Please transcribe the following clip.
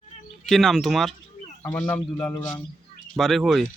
কি নাম তোমার? আমার নাম দুলাল উড়াং। বাড়ি কই?